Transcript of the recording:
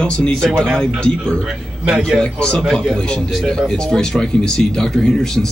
Also need to dive deeper and collect subpopulation data. It's very striking to see Dr. Henderson's